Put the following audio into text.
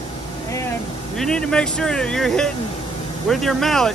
And you need to make sure that you're hitting with your mallet.